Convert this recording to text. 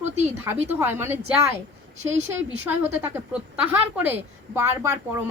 প্রতি ধাবিত হয়, মানে যায়, সেই সেই বিষয় হতে তাকে প্রত্যাহার করে বারবার।